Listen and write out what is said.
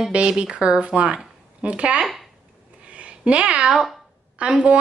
Baby curve line. Okay? Now, I'm going